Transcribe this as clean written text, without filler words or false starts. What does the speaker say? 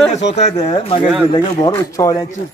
Sotadi, magazinlarga borib choylanchi.